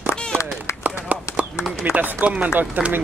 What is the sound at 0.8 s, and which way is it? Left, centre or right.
Clip-clop, right.